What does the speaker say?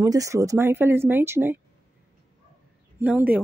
Muitas flores, mas infelizmente, né? Não deu.